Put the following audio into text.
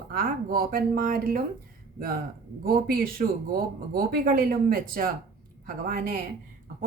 ആ ഗോപന്മാരിലും ഗോപീഷു ഗോപികളിലും വെച്ച് ഭഗവാനെ. അപ്പോൾ.